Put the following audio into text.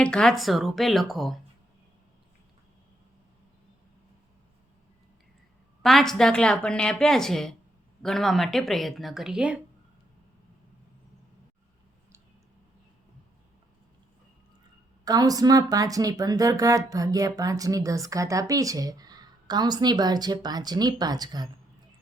ઘાત સ્વરૂપે લખો. 5 દાખલા આપણને આપ્યા છે, ગણવા માટે પ્રયત્ન કરીએ. કૌંસમાં 5ની 15 ઘાત ભાગ્યા 5ની 10 ઘાત આપી છે. કૌંસની બહાર છે 5ની 5 ઘાત.